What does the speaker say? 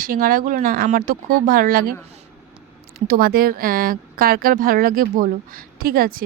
সিঙ্গারাগুলো না আমার তো খুব ভালো লাগে, তোমাদের কার কার ভালো লাগে বলো, ঠিক আছে।